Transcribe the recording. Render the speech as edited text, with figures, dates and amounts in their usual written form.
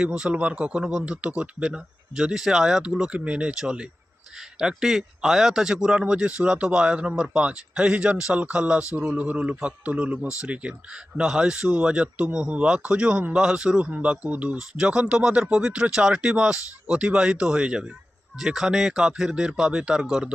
মুসলমান কখনো বন্ধুত্ব করবে না যদি সে আয়াতগুলোকে মেনে চলে। একটি আয়াত আছে কুরআন মজিদ সূরা তওবা আয়াত নম্বর 5, হেহিজান সালখাল্লা সুরুল হুরুল ফাকতুলুল মুশরিকিন না হাইসু ওয়াজাত্তুমুহুম ওয়া খুজুহুম বা হাসুরুহুম বা কুদুস। যখন তোমাদের পবিত্র 4টি মাস অতিবাহিত হয়ে যাবে, যেখানে কাফেরদের পাবে তার গর্দন।